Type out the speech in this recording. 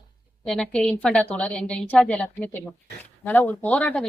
எனக்கு இன்ஃபண்டா தோழர், எங்க இன்சார்ஜ் எல்லாத்துக்குமே தெரியும். அதனால ஒரு போராட்ட.